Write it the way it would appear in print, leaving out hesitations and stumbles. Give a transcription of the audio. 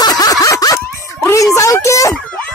Ringzokim.